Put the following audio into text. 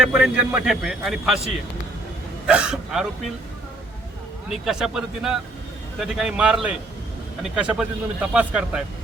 पर्यंत जन्मठेप आहे आणि फाशी आहे. आरोपींनी कशा पद्धतीनं त्या ठिकाणी मारलंय आणि कशा पद्धतीने तुम्ही तपास करताय.